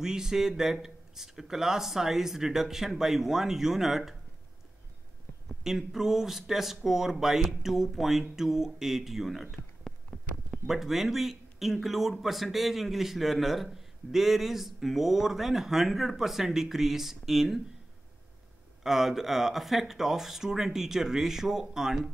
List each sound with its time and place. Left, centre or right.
0.0 s a man's voice: centre
5.6 s a man's voice: centre
10.1 s a sound: left
10.5 s speech: centre
18.8 s speech: centre